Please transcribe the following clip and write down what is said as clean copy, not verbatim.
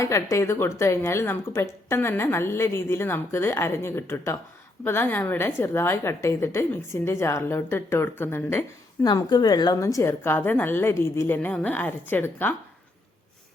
Cut ചെയ്ത് കൊടുത്തു കഴിഞ്ഞാൽ നമുക്ക് പെട്ടെന്ന് തന്നെ നല്ല രീതിയിൽ നമുക്കിത് അരഞ്ഞു കിട്ടും കേട്ടോ. അപ്പോൾ അതാ ഞാൻ ഇവിടെ ചെറുതായി കട്ട് ചെയ്തിട്ട് മിക്സിന്റെ ജാറിലോട്ട് ഇട്ട് കൊടുക്കുന്നുണ്ട്. നമുക്ക് വെള്ളമൊന്നും ചേർക്കാതെ നല്ല രീതിയിൽ തന്നെ ഒന്ന് അരച്ചെടുക്കാം.